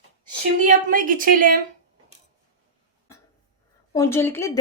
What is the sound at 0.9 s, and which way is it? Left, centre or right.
Speech, right.